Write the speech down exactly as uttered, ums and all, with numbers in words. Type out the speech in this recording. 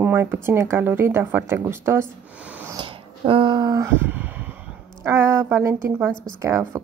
Mai puține calorii, dar foarte gustos. Uh, a, Valentin v-am spus că a făcut.